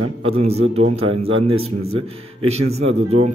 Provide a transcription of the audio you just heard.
Adınızı, doğum tarihinizi, anne isminizi, eşinizin adı, doğum